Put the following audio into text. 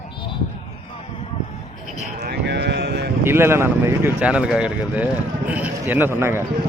இல்லை, நான் நம்ம யூடியூப் சேனலுக்காக எடுக்கிறது. என்ன சொன்னாங்க?